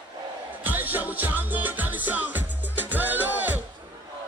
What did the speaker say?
Aisha bukyanga otandisa leero.